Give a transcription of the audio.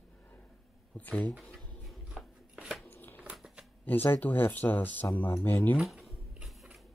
Okay. Inside do have some menu.